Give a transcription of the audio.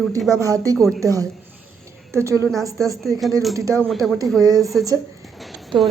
রুটি বা ভাতই করতে হয়। তো চলুন আস্তে আস্তে এখানে রুটিটাও মোটামুটি হয়ে এসেছে। তো।